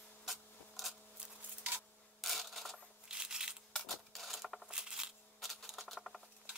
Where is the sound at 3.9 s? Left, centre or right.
Centre.